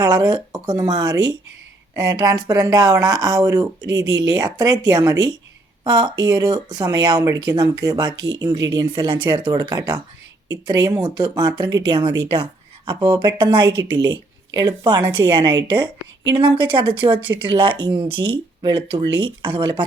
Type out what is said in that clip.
Colour ഒക്കെ ഒന്ന് മാറി ട്രാൻസ്പെറന്റ് ആവണ ആ ഒരു രീതിയിൽ അത്ര എത്തിയാൽ മതി. അപ്പോൾ ഈ ഒരു സമയമാകുമ്പോഴേക്കും നമുക്ക് ബാക്കി ഇൻഗ്രീഡിയൻസ് എല്ലാം ചേർത്ത് കൊടുക്കാം കേട്ടോ. ഇത്രയും മൂത്ത് മാത്രം കിട്ടിയാൽ മതി കേട്ടോ. അപ്പോൾ പെട്ടെന്നായി കിട്ടില്ലേ, എളുപ്പമാണ് ചെയ്യാനായിട്ട്. ഇനി നമുക്ക് ചതച്ച് വച്ചിട്ടുള്ള ഇഞ്ചി, വെളുത്തുള്ളി, അതുപോലെ.